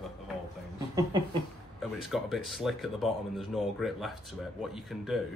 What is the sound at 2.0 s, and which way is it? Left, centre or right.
Speech, centre.